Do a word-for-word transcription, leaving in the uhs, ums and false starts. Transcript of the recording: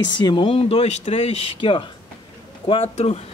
Em cima, um, dois, três, aqui ó, quatro.